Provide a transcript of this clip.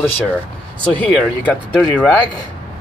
So here you got the dirty rag.